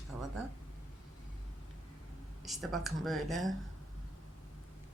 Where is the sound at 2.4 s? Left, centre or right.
Centre.